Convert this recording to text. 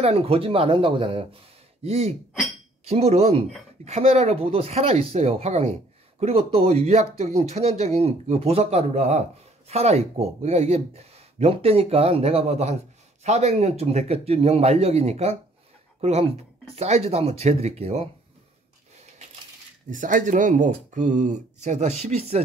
카메라는 거짓말 안 한다고 하잖아요. 이 기물은 카메라를 보도 살아 있어요, 화강이. 그리고 또 유약적인 천연적인 그 보석가루라 살아 있고, 그러니까 이게 명대니까 내가 봐도 한 400년쯤 됐겠지, 명만력이니까. 그리고 한번 사이즈도 한번 재드릴게요. 이 사이즈는 뭐 제가 12cm.